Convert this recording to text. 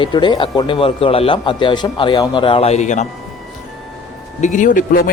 To day accounting വർക്കുകളെല്ലാം അത്യാവശ്യം അറിയാവുന്ന ഒരാളായിരിക്കണം. ഡിഗ്രിയോ ഡിപ്ലോമയോ.